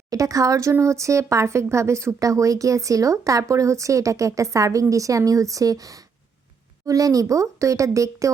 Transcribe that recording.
এটা খাওয়ার জন্য হচ্ছে পারফেক্টভাবে স্যুপটা হয়ে গিয়েছিল। তারপরে হচ্ছে এটাকে একটা সার্ভিং ডিশে আমি হচ্ছে তুলে নিব। তো এটা দেখতে